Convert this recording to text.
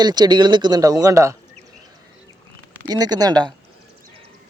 ചെടികൾ നിൽക്കുന്നുണ്ടാവും കണ്ടാ, ഈ നിൽക്കുന്ന കണ്ടാ.